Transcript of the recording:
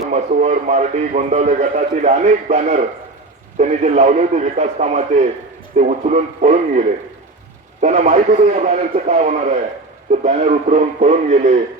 म्हसवड, मार्डी, गोंदावले गटातील अनेक बॅनर त्यांनी जे लावले होते विकास कामाचे, ते उचलून पळून गेले. त्यांना माहित होतं या बॅनरचं काय होणार आहे. ते बॅनर उतरवून पळून गेले.